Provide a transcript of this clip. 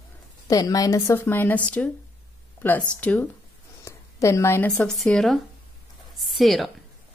Then minus of minus 2 plus 2, then minus of 0, 0.